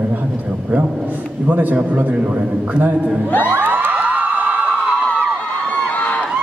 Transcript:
하게 되었고요. 이번에 제가 불러드릴 노래는 그날들.